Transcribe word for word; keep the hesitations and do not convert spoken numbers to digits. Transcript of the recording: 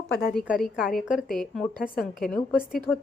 पदाधिकारी, कार्यकर्ते मोठ्या संख्येने उपस्थित होते.